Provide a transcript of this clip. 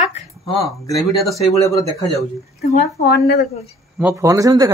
ହଁ, ଗ୍ରେଭିଟା ତ ସେଇଭଳିଆ ପୁରା ଦେଖାଯାଉଛି। ତୁମର ଫୋନରେ ଦେଖାଉଛି। ମୋ ଫୋନରେ ସେମିତି ଦେଖା।